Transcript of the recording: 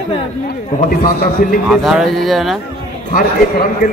बहुत ही शानदार फील्डिंग। आधार হয়েছে না। हर एक रन के।